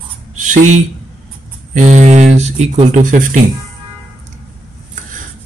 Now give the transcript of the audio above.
C is equal to 15.